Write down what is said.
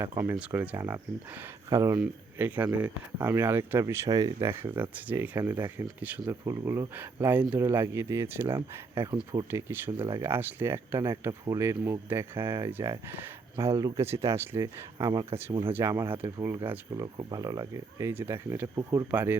Comments করে জানাবেন। কারণ এখানে আমি আরেকটা বিষয় দেখা যাচ্ছে যে এখানে দেখেন কি সুন্দর ফুলগুলো লাইন ধরে লাগিয়ে দিয়েছিলাম, এখন ফুটে কি সুন্দর লাগে। আসলে একটা না একটা ফুলের মুখ দেখা যায়। ভালুকগাছিতে আসলে আমার কাছে মনে হয় যে আমার হাতের ফুল গাছগুলো খুব ভালো লাগে। এই যে দেখেন এটা পুকুর পাড়ের।